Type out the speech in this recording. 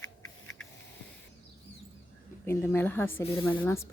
இப்போ இந்த மிளகா செடியில் மேலெலாம்.